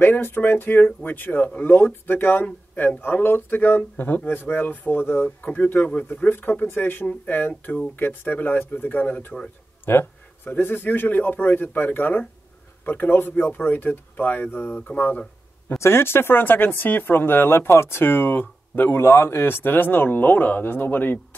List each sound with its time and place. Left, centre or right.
0.0 s speech: left
9.8 s a sound: left
10.6 s speech: left
15.8 s speech: left
18.9 s speech: left